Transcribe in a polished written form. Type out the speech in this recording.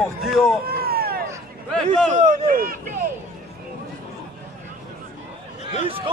Htio.